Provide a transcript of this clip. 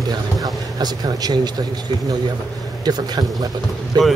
Down, and how has it kind of changed things? Because you know you have a different kind of weapon. Big.